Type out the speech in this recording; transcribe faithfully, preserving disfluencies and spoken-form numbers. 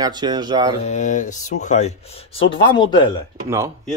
Ciężar. E, słuchaj, są dwa modele. No.